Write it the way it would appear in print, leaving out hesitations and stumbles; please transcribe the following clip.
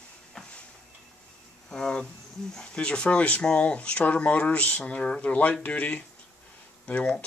These are fairly small starter motors, and they're light duty. They won't